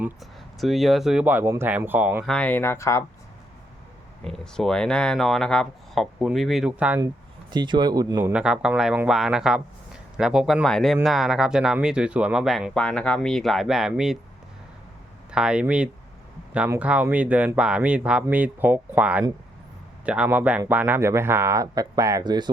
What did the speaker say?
ซื้อเยอะซื้อบ่อยผมแถมของให้นะครับ นี่สวยแน่นอนนะครับ ขอบคุณพี่ๆทุกท่านที่ช่วยอุดหนุนนะครับกำไรบางๆนะครับ แล้วพบกันใหม่เล่มหน้านะครับ จะนำมีดสวยๆมาแบ่งปันนะครับ มีอีกหลายแบบมีด ไทยมีด นำเข้ามีดเดินป่ามีดพับมีดพกขวาน จะเอามาแบ่งปันนะครับ เดี๋ยวไปหาแปลกๆสวยๆ